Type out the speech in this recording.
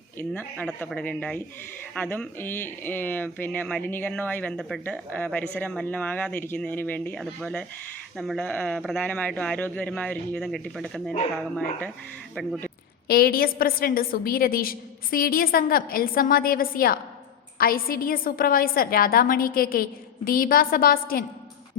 ഇന്ന് നടത്തപ്പെടുകയുണ്ടായി. അതും ഈ പിന്നെ മലിനീകരണവുമായി ബന്ധപ്പെട്ട് പരിസരം മലിനമാകാതിരിക്കുന്നതിന് വേണ്ടി, അതുപോലെ നമ്മൾ പ്രധാനമായിട്ടും ആരോഗ്യപരമായ ഒരു ജീവിതം കെട്ടിപ്പടുക്കുന്നതിന്റെ ഭാഗമായിട്ട് പെൺകുട്ടി ADS president Subi Ratheesh, CDS അംഗം Elsamma Devasya, ICDS supervisor Radhamani KK, Deepa Sebastian.